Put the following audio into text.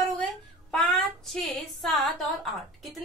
हो गए, 5, 6, 7 और 8। कितने?